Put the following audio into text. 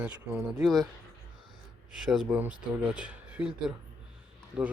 Ми наділи. Сейчас будем вставлять фильтр.